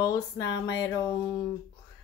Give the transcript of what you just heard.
Rolls na mayroong